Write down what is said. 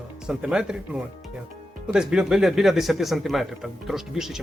сантиметрів, ну, десь біля 10 сантиметрів, так, трошки більше, ніж.